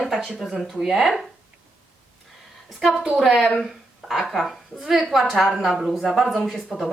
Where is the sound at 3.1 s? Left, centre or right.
Centre.